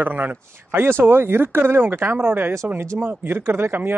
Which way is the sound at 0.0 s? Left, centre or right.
Right.